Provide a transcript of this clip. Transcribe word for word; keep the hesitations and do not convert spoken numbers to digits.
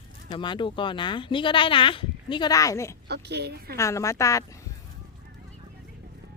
เดี๋ยวมาดูก่อนนะ นี่ก็ได้นะ นี่ก็ได้นี่ โอเคค่ะ อ่าเรามาตัด